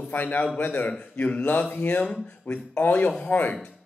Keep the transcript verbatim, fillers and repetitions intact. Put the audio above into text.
Find out whether you love Him with all your heart.